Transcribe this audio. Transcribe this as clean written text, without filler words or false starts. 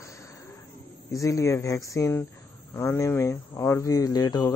इसीलिए वैक्सीन आने में और भी लेट होगा।